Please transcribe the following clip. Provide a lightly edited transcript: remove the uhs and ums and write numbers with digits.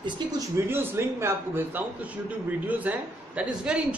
इसकी कुछ videos link मैं आपको भेजता हूँ, कुछ यूट्यूब वीडियोस हैं, that is very.